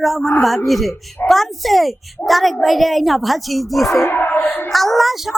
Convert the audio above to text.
রহমান ভাবিরে পারছে, তারেক বাইরে আইনা ফাঁসি দিছে। আল্লাহ।